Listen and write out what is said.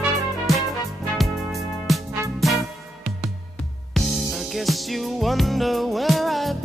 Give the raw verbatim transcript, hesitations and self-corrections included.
I guess you wonder where I.